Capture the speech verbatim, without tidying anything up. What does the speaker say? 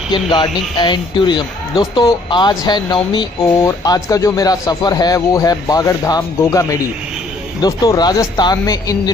Gardening and tourism. दोस्तों आज है नवमी और आज का जो मेरा सफ़र है वो है बागड़ धाम गोगामेड़ी। दोस्तों राजस्थान में इन।